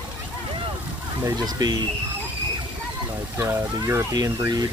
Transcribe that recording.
May just be like the European breed.